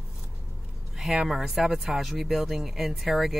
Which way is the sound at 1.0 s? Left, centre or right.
Centre.